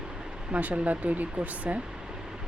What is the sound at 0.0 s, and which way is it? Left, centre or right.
Vehicle, centre.